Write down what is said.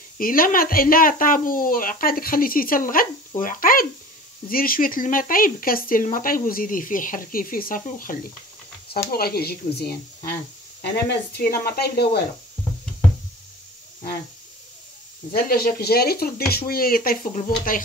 الا طاب وعقادك خليتيه حتى الغد وعقاد، زيدي شوية الماء طايب، كاس ديال الماء طايب وزيديه فيه، حركية فيه صافي وخليه صافي وغيجيك مزيان. ها أنا ما زدت فيه لا ما طايب لا والو. ها مازال جاك جاري تردي شوية يطيب فوق البوطه.